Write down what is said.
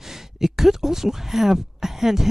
It could also have a